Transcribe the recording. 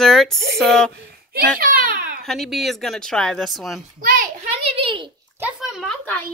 Desserts. So Honeybee is gonna try this one. Wait, Honeybee, guess what Mom got you?